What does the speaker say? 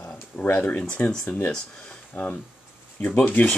rather intense than this. Your book gives you